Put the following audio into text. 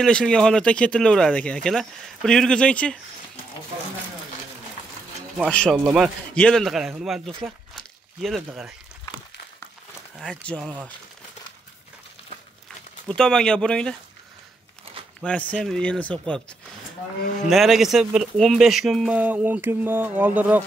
Kelishilgan holatda ketilaveradi ekan akalar. Bir yurgizingchi. Mashalloh, mana yelinni qarang, hurmatli do'stlar. Yelinni qarang. Ay jonivor. Bu tomonga buringda. Mana ham yelin solib qo'yibdi. Narigisi bir 15 kunmi, 10 kunmi oldinroq.